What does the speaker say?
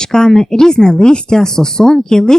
Різне листя, сосонки, листя.